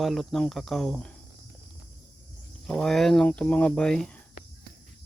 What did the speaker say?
Balot ng kakao. Kawayan lang to mga bay.